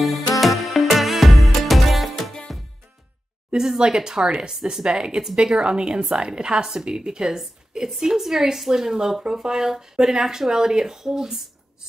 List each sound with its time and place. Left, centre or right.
0.0 s music: centre
3.5 s speech: centre